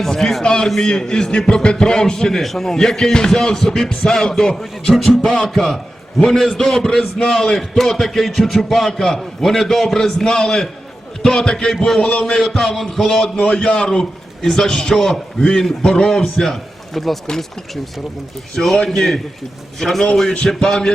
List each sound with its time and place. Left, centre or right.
0.0 s a man's voice: centre
0.4 s a man's voice: centre
18.5 s a man's voice: centre